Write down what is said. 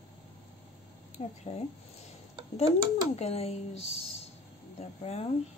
Okay, then I'm gonna use the brown.